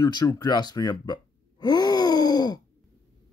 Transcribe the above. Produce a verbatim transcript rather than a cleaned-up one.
You two grasping about?